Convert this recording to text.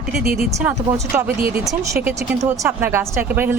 মাটিতে দিয়ে দিচ্ছেন অথবা হচ্ছে টবে দিয়ে দিচ্ছেন, সেক্ষেত্রে কিন্তু হচ্ছে আপনার গাছটা একেবারে।